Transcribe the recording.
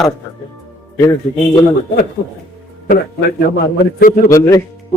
बोल रे.